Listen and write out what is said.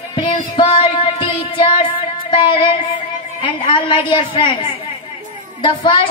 Principal, teachers, parents, and all my dear friends. The first